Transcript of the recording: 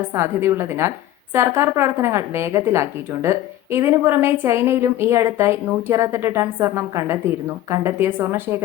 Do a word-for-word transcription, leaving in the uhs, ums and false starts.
സാധ്യതയുള്ളതിനാൽ സർക്കാർ പ്രവർത്തനങ്ങൾ വേഗത്തിലാക്കിയിട്ടുണ്ട്. ഇതിനു പുറമെ ചൈനയിലും ഈ അടുത്തായി നൂറ്റി അറുപത്തെട്ട് ടൺ സ്വർണം കണ്ടെത്തിയിരുന്നു. കണ്ടെത്തിയ സ്വർണ്ണശേഖരം.